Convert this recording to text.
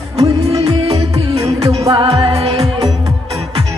Мы летим в Дубай.